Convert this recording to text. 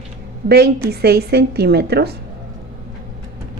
26 centímetros.